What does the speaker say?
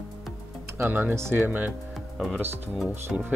A nanesieme vrstvu Surface.